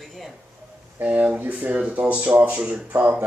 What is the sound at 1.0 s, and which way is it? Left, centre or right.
Speech, right.